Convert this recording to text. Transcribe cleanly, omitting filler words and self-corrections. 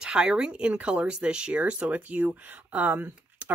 Retiring InColors this year. So if you are